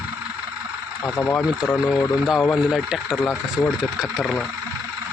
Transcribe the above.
आता बघा मित्रांनो, ओढून दावा बांधलेला आहे ट्रॅक्टरला, कसं ओढतात खतरनाक.